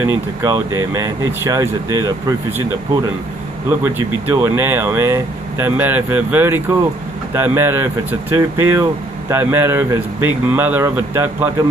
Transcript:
Into gold there, man. It shows it there. The proof is in the pudding. Look what you be doing now, man. Don't matter if it's vertical, don't matter if it's a two-peel, don't matter if it's big mother of a duck plucking.